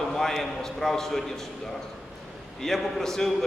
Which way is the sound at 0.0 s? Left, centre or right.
Centre.